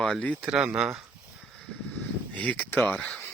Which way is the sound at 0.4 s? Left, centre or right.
Centre.